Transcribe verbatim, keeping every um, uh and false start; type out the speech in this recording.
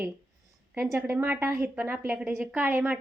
त्यांच्याकडे माठ आहेत, पण आपल्याकडे जे काळे माठ.